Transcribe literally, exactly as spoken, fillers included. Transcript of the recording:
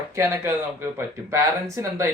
കുറയ്ക്കാനൊക്കെ നമുക്ക് പറ്റും. പാരന്റ്സിന് എന്താ?